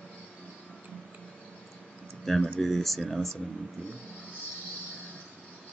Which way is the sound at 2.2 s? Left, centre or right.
Centre.